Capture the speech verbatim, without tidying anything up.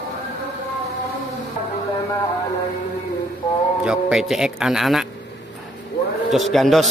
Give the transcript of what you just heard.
Jok P C X anak-anak. Jos gandos.